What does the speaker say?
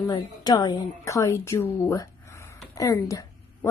A giant kaiju. And